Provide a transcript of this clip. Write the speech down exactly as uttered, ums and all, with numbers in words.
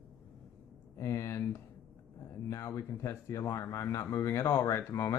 And now we can test the alarm. I'm not moving at all right at the moment.